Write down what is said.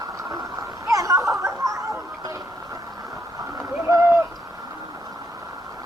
Yan, mababasa.